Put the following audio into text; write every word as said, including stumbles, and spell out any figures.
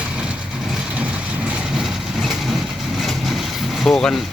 Khu kan.